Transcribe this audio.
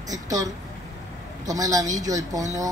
Héctor, toma el anillo y ponlo.